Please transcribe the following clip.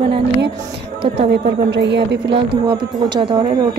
बनानी है तो तवे पर बन रही है। अभी फ़िलहाल धुआं भी बहुत ज़्यादा हो रहा है, रोटी।